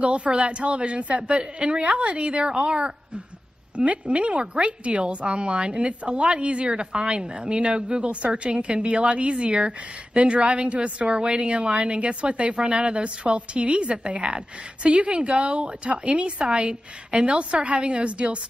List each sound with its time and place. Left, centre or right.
0.0 s a woman's voice: right
1.8 s a woman's voice: right